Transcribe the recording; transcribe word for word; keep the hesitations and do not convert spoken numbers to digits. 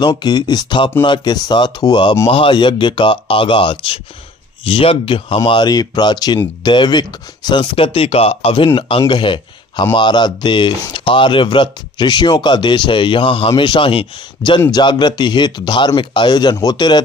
की स्थापना के साथ हुआ महायज्ञ का आगाज। यज्ञ हमारी प्राचीन दैविक संस्कृति का अभिन्न अंग है। हमारा देश आर्यव्रत ऋषियों का देश है। यहाँ हमेशा ही जन जागृति हेतु धार्मिक आयोजन होते रहते।